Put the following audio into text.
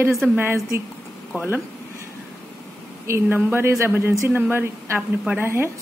Here is the match the column. A number is emergency number, आपने पढ़ा है।